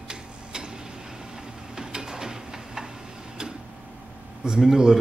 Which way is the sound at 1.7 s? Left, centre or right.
Centre.